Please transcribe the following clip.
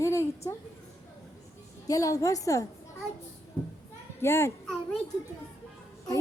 Nereye gideceğim? Gel Alparslan. Gel. Eve gidiyoruz.